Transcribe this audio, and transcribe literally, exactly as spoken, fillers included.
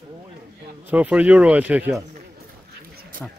So for a euro, I'll take you on.